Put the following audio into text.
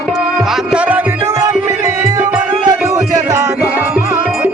Kantara విడురమ్మిని మనుల చూచెదాను.